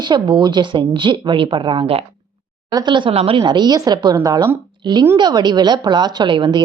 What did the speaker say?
பூஜை செஞ்சு வழிபடுறாங்க. தலத்தில் சொன்ன மாதிரி நிறைய சிறப்பு இருந்தாலும் லிங்க வடிவில் பலாச்சோலை வந்து